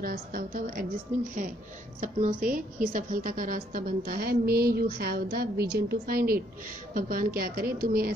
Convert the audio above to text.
रास्ता होता है वो एग्जिस्ट मीन है, सपनों से ही सफलता का रास्ता बनता है। May you have the vision to find it. भगवान क्या करे, तुम्हें।